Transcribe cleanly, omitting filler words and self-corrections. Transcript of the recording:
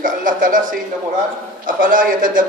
Allah Taala say in the Quran, أفلا.